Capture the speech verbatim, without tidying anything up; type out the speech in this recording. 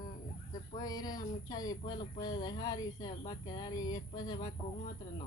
Se puede ir esa muchacha y después lo puede dejar y se va a quedar y después se va con otra, no.